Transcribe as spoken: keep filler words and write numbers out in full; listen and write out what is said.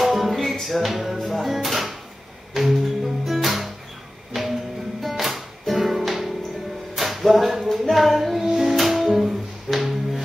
ให้เธอฟัง วันนั้น